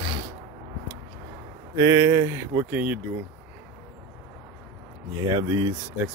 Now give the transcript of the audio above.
What can you do? You have these